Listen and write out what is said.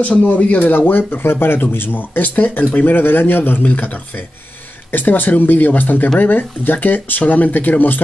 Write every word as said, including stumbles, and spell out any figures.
A un nuevo vídeo de la web Repara Tú Mismo, este el primero del año dos mil catorce. Este va a ser un vídeo bastante breve, ya que solamente quiero mostrar